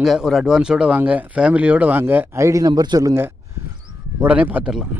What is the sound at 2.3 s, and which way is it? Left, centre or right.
Speech, right.